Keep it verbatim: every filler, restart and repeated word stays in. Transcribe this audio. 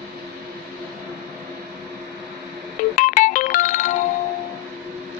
(no speech)